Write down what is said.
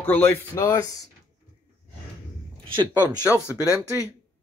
Relief's nice. Shit, bottom shelf's a bit empty.